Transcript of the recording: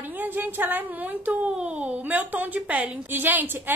Gente, ela é muito o meu tom de pele. E, gente,